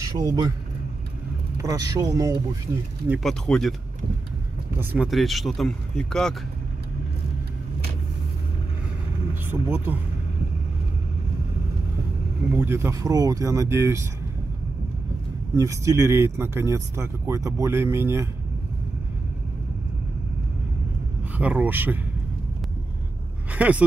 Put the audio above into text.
Шел бы, прошел, но обувь не подходит. Посмотреть, что там и как. В субботу будет оффроуд, я надеюсь. Не в стиле рейд, наконец-то, а какой-то более-менее хороший.